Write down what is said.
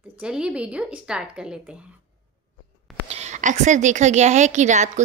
तो चलिए video start कर लेते हैं। अक्सर देखा गया है कि रात को।